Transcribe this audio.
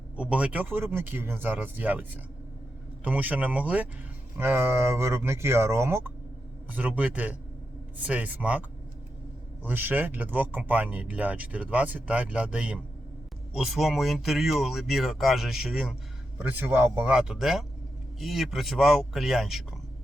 У багатьох виробників він зараз з'явиться, тому що не могли виробники аромок зробити цей смак лише для двох компаній, для 420 та для Даїм. У своєму інтерв'ю Лебіга каже, що він працював багато де і працював кальянщиком.